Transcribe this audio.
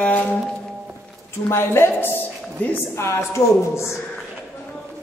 To my left, these are storerooms.